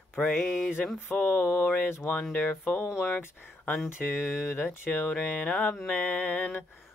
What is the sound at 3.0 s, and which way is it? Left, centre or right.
Speech, left.